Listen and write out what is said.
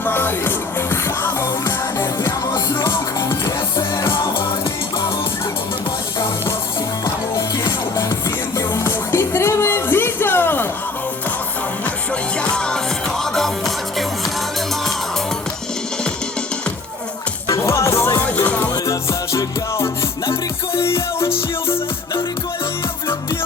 Хавав мене прямо з рук, дресирований павук, батька бос всіх павуків, він йому Підтримуємо Дзідзьо! Що я, шкода, батьків вже нема. Зажигал, на приколе я учился, на приколе я влюбился.